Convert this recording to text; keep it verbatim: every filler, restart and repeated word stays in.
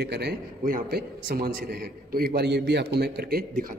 कर रहे हैं वो यहाँ पे समान सिरे हैं। तो एक बार ये भी आपको मैं करके दिखा।